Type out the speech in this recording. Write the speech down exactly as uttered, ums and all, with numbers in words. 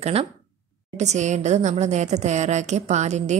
എന്നിട്ട് ചെയ്യേണ്ടത് നമ്മൾ നേരത്തെ തയ്യാറാക്കിയ പാലിന്റെയും